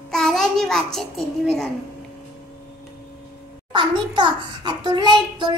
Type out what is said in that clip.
தரணி வச்சு தின்னுவிடணும். பண்ணிட்டோம். துள்ளை.